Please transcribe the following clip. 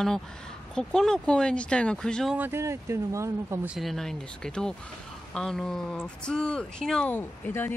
ここの公園自体が苦情が出ないっていうのもあるのかもしれないんですけど、普通ヒナを枝に